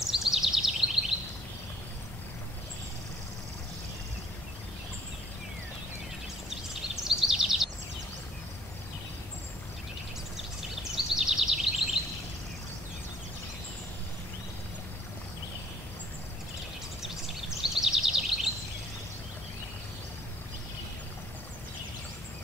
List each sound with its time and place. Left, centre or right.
0.1 s bird vocalization: centre
7.1 s bird vocalization: centre
10.3 s a sound: centre
17.6 s bird vocalization: centre